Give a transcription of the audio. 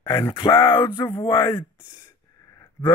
And clouds of white. The